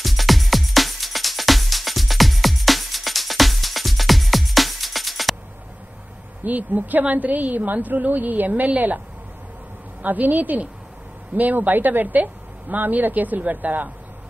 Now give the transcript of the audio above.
ఈ ముఖ్యమంత్రి, ఈ మంత్రులు, ఈ ఎమ్మెల్యేల అవినీతిని మేము బయట పెడితే మా మీద కేసులు పెడతారా?